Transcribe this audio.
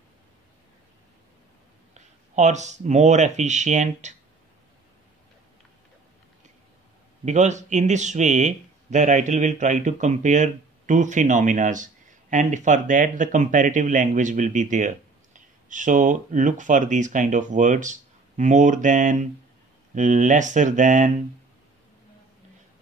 or more efficient, because in this way the writer will try to compare two phenomena, and for that the comparative language will be there. So look for these kind of words: more than, lesser than.